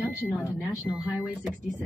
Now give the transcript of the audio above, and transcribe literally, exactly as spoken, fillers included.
Junction onto National Highway sixty-six.